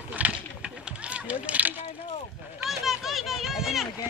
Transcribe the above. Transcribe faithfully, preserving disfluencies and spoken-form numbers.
He doesn't think I know, but I've been in the game.